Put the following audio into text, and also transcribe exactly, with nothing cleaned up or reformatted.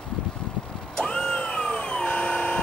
(no speech)